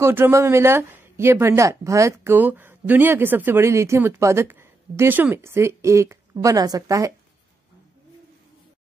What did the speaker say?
कोडरमा में मिला यह भंडार भारत को दुनिया के सबसे बड़े लिथियम उत्पादक देशों में से एक बना सकता है।